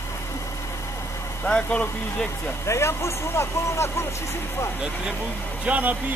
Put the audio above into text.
Stai acolo cu injecția. Dar i-am pus unul acolo, unul acolo, ce să-i fac? Dar trebuie Geana.